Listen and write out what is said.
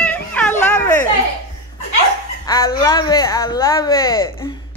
I love it. I love it. I love it.